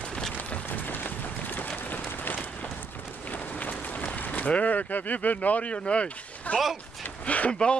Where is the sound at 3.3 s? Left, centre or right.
Left.